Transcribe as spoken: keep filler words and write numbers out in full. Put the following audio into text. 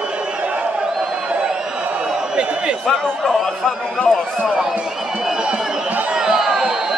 Fammi un gol, fammi un gol.